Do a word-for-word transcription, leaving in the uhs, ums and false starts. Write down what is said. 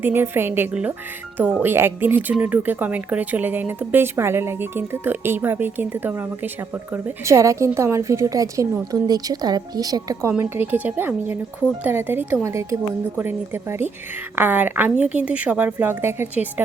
দিনের ফ্রেন্ড এগুলো, তো ওই একদিনের জন্য ঢুকে কমেন্ট করে চলে যায় না, তো বেশ ভালো লাগে কিন্তু। তো এইভাবেই কিন্তু তোমরা আমাকে সাপোর্ট করবে। যারা কিন্তু আমার ভিডিওটা আজকে নতুন দেখছো তারা প্লিজ একটা কমেন্ট রেখে যাবে, আমি যেন খুব তাড়াতাড়ি তোমাদেরকে বন্ধু করে নিতে পারি। আর আমিও কিন্তু সবার ভ্লগ দেখার চেষ্টা।